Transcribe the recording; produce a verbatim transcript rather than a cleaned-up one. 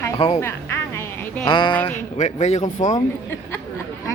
Oh. อ้างไอ้ไอ้แดง Uh, where, where you come from?